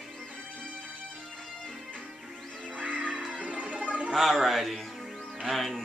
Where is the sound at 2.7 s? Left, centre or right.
Right.